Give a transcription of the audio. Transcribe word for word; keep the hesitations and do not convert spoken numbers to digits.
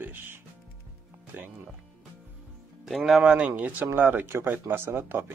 besh teng nol. Tenglamaning yechimlari ko'paytmasini toping.